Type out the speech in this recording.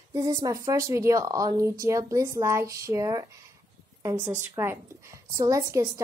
This is my first video on YouTube. Please like, share, and subscribe. So let's get started.